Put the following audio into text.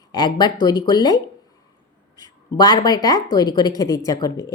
একবার তৈরি করলেই বারবার এটা তৈরি করে খেতে ইচ্ছা করবে।